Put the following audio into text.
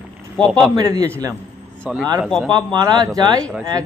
Pop up মেরে দিয়েছিলাম, আর pop up মারা যায়।